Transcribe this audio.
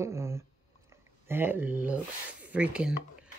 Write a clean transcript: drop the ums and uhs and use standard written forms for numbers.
That looks freaking